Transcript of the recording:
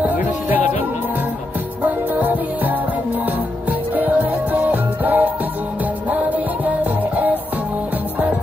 여기서 시작하지 않나?